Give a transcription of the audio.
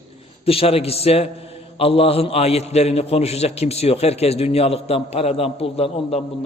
Dışarı gitse Allah'ın ayetlerini konuşacak kimse yok. Herkes dünyalıktan, paradan, puldan, ondan bundan.